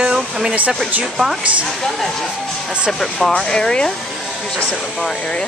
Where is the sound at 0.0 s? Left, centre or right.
Centre.